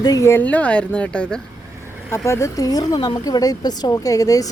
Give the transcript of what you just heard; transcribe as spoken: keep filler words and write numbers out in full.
ഇത് യെല്ലോ ആയിരുന്നു കേട്ടോ ഇത്. അപ്പോൾ അത് തീർന്നു. നമുക്കിവിടെ ഇപ്പോൾ സ്റ്റോക്ക് ഏകദേശം.